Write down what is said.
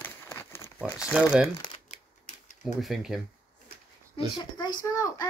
Right, smell them. What are we thinking? They smell like.